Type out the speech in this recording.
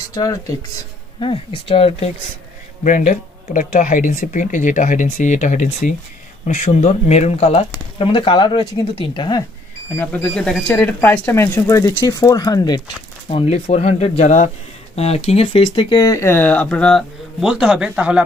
স্টারটেক্স, হ্যাঁ স্টারটেক্স ব্র্যান্ডের প্রোডাক্টটা, high density print. এই যে এটা হাইডেন্সি, এটা হাইডেন্সি, অনেক সুন্দর মেরুন কালার। এর মধ্যে কালার রয়েছে কিন্তু তিনটা। হ্যাঁ, আমি আপনাদেরকে দেখাচ্ছি। আর এটা প্রাইসটা মেনশন করে দিচ্ছি 400, অনলি 400। যারা কিংয়ের ফেস থেকে আপনারা বলতে হবে তাহলে।